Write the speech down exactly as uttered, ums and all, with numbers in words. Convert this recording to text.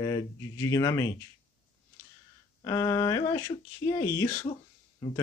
Dignamente. Ah, eu acho que é isso. Então,